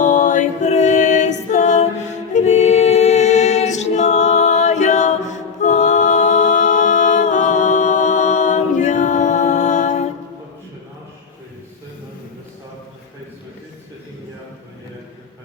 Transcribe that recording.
Христе, вічная пам'ять. Отче наш, що єси на небесах, нехай святиться ім'я Твоє, нехай.